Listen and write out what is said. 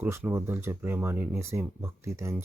कृष्णबद्दलचे प्रेम आणि निसीम भक्ती. त्यांच्या.